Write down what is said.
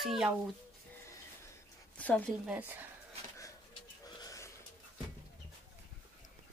Iau să filmez.